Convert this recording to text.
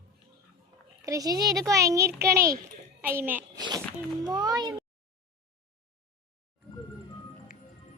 കൃഷി ചെയ്ത് കുഴങ്ങിയിരിക്കണേ അയിമേ. ഇമ്മോ.